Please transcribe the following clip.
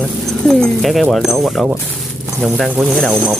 Kéo bò đổ bò. Nhồng răng của những cái đầu mọc.